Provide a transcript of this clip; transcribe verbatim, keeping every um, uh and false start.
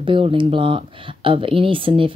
Building block of any significant.